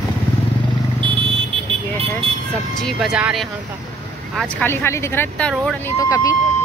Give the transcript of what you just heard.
ये है सब्जी बाजार यहाँ का। आज खाली खाली दिख रहा है इतना रोड, नहीं तो कभी।